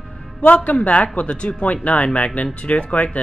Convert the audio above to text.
Welcome back with the 2.9 magnitude earthquake that